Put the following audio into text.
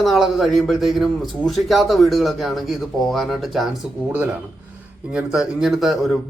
നാളൊക്കെ കഴിയുമ്പോഴത്തേക്കിനും സൂക്ഷിക്കാത്ത വീടുകളൊക്കെ ആണെങ്കിൽ ഇത് പോകാനായിട്ട് ചാൻസ് കൂടുതലാണ്. ഇങ്ങനത്തെ ഒരു